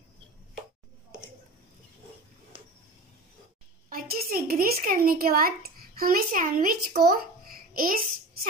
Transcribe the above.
अच्छे से ग्रीस करने के बाद हमें सैंडविच को इस।